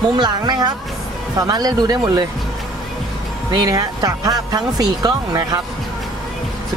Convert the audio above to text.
มุมหลังนะครับ สามารถเลือกดูได้หมดเลย นี่นะฮะจากภาพทั้ง 4 กล้องนะครับ